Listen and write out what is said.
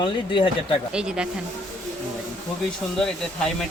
Only 2000 টাকা। এই যে দেখেন, খুবই সুন্দর, এটা থাই।